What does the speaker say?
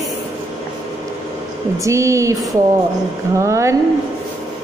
G for gun.